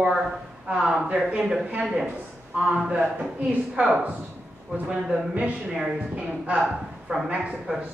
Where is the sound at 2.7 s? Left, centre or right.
Right.